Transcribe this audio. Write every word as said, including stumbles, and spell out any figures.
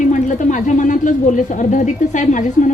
म्हटलं तर माझ्या मनातलंच बोलले, अर्ध अधिक तर साहेब माझ्याच मनात.